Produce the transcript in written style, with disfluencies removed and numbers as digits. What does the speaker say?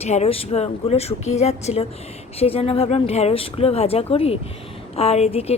ঢ্যাঁড়সগুলো শুকিয়ে যাচ্ছিলো, সেই জন্য ভাবলাম ঢ্যাঁড়সগুলো ভাজা করি। আর এদিকে।